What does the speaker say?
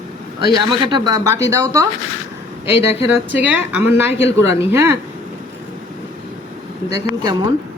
ওই আমাকে একটা বাটি দাও তো। এই দেখেন হচ্ছে গে আমার নারকেল কোড়ানি, হ্যাঁ দেখেন কেমন।